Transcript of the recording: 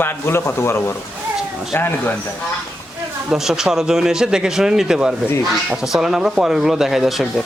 বাটগুলো কত বড় বড়, এখানে দোয়ান যায়। দর্শক সরজমিনে এসে দেখে শুনে নিতে পারবে। জি। আচ্ছা চলেন আমরা পরের গুলো দেখাই দর্শকদের।